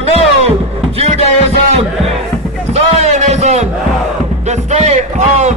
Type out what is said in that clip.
No Judaism! Zionism! The state of